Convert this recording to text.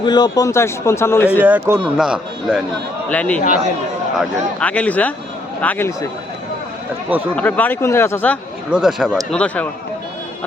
এগুলো 50-55 এই লিছে। এখন না লেনি। লেনি। আগে। আগে লিছে, হ্যাঁ? আগে লিছে। প্রচুর। আপনার বাড়ি কোন জায়গা চাচা? লোদা সাহেব। নদা সাগর।